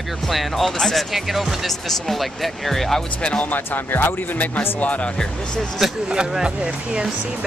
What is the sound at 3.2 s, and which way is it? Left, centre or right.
Speech, left.